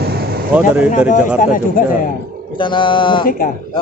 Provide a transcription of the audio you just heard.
Oh, dari Jakarta Istana juga Jogja. Saya. Istana Merdeka.